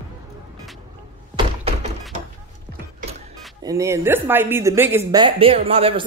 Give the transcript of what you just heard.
And then this might be the biggest bedroom I've ever seen.